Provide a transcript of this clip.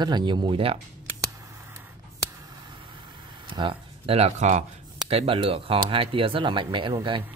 Rất là nhiều mùi đấy ạ. Đó, đây là khò, cái bật lửa khò hai tia rất là mạnh mẽ luôn các anh.